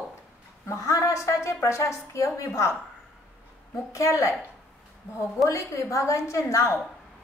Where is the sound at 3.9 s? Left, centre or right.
Left.